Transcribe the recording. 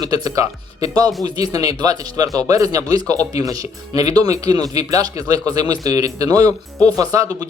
ТЦК. Підпал був здійснений 24 березня близько опівночі. Невідомий кинув дві пляшки з легкозаймистою рідиною по фасаду будівлі.